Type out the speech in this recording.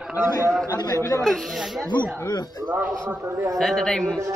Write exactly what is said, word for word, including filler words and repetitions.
Sarita time.